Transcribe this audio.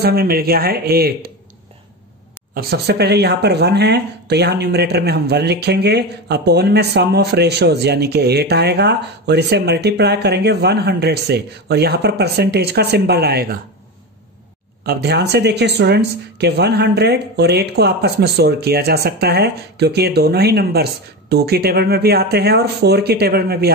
हमें मिल गया है 8। अब सबसे पहले यहाँ पर 1 है तो यहाँ न्यूमरेटर में हम 1 लिखेंगे, अपॉन में sum of ratios यानी कि 8 आएगा और इसे मल्टीप्लाई करेंगे 100 से और यहाँ पर परसेंटेज का सिंबल आएगा। अब ध्यान से देखिए स्टूडेंट्स कि 100 और 8 को आपस में सोल्व किया जा सकता है क्योंकि ये दोनों ही नंबर्स 2 की टेबल में भी आते हैं और 4 की टेबल में भी।